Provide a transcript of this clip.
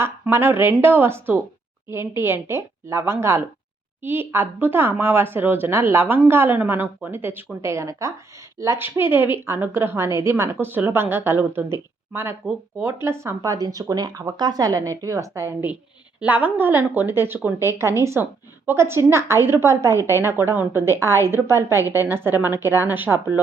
మనం రెండో వస్తువు ఏంటి అంటే లవంగాలు. ఈ అద్భుత అమావాస్య రోజున లవంగాలను మనం కొని తెచ్చుకుంటే గనక లక్ష్మీదేవి అనుగ్రహం అనేది మనకు సులభంగా కలుగుతుంది. మనకు కోట్ల సంపాదించుకునే అవకాశాలు అనేటివి వస్తాయండి. లవంగాలను కొని తెచ్చుకుంటే కనీసం ఒక చిన్న 5 రూపాయల ప్యాకెట్ అయినా కూడా ఉంటుంది. ఆ 5 రూపాయల ప్యాకెట్ అయినా సరే మన కిరాణా షాపుల్లో.